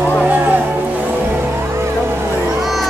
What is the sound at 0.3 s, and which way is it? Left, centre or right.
Music, right.